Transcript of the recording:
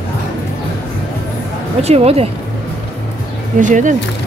Hoće vode? Je žedan?